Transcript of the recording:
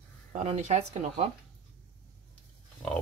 War noch nicht heiß genug, wa?